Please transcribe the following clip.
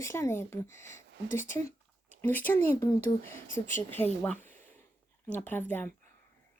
Ściany jakbym tu sobie przykleiła. Naprawdę.